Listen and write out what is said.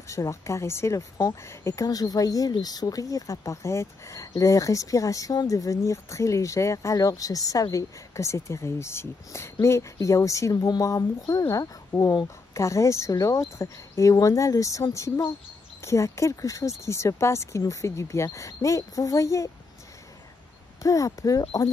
Je leur caressais le front et quand je voyais le sourire apparaître, les respirations devenir très légères, alors je savais que c'était réussi. Mais il y a aussi le moment amoureux, hein, où on caresse l'autre et où on a le sentiment qu'il y a quelque chose qui se passe qui nous fait du bien. Mais vous voyez, peu à peu, on